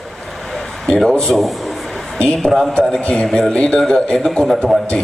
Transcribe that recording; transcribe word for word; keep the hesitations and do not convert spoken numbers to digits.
ఈరోజు ఈ ప్రాంతానికి మీరు లీడర్గా ఎన్నుకున్నటువంటి.